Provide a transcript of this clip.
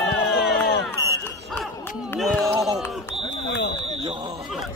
뭐야.